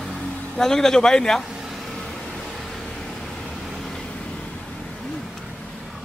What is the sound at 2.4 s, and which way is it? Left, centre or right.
Vehicle, centre.